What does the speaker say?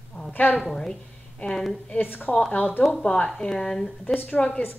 category, and it's called L-DOPA, and this drug is